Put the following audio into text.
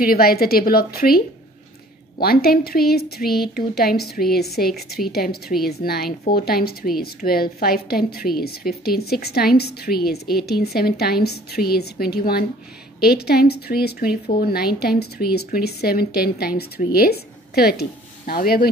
To revise the table of 3. 1 times 3 is 3, 2 times 3 is 6, 3 times 3 is 9, 4 times 3 is 12, 5 times 3 is 15, 6 times 3 is 18, 7 times 3 is 21, 8 times 3 is 24, 9 times 3 is 27, 10 times 3 is 30. Now we are going